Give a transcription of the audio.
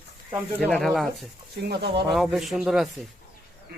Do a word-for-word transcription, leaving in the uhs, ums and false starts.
ঢিলা ঢালা আছে। শিং মাথা ভালো। পাও বেশ সুন্দর আছে।